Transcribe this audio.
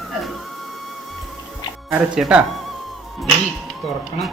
അരച്ചേട്ടാ, ഇനി തുറക്കണം.